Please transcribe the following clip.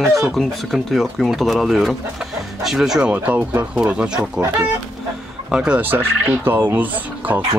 Sıkıntı yok. Yumurtaları alıyorum. Çiftleşiyor ama tavuklar horozdan çok korkuyor. Arkadaşlar, bu tavuğumuz kalkmış.